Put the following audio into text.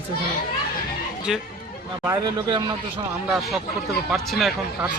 যে না, বাইরের লোকের আমরা শখ করতে তো পারছি না এখন কাজ।